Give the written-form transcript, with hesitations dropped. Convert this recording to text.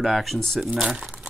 Action sitting there.